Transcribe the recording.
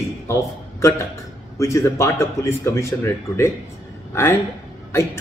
Of Cuttack, which is a part of Police Commissionerate today, and I